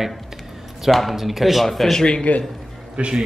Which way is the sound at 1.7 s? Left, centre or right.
Centre.